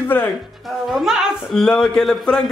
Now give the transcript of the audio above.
Prank. ما عرفت. لا ما كاين لا prank.